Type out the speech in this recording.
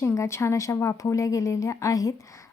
शेंगा छान अशा वाफवल्या गेलेल्या आहेत.